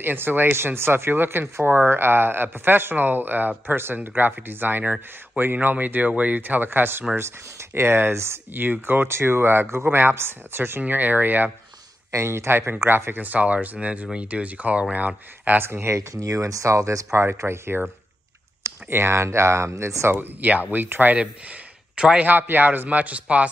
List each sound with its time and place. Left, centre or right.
0.0 s speech: right
8.5 s speech: right
10.8 s speech: right
12.1 s speech: right
15.6 s speech: right
20.2 s speech: right
21.9 s a man's voice: centre
22.2 s speech: right